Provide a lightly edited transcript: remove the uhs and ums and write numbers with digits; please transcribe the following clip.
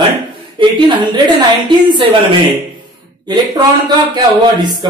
1897 में इलेक्ट्रॉन का क्या हुआ? डिस्कवरी।